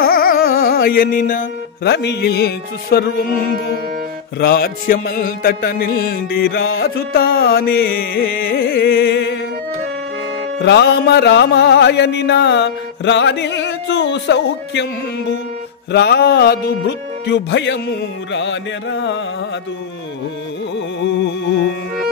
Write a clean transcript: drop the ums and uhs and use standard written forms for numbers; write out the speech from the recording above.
రామాయనిన రమియిల్చు సర్వంబు రాజ్యమంతట నిండి రాజు తానే. రామ రామాయనిన రానిల్చు సౌఖ్యంబు రాదు మృత్యు భయము రానెరాదు.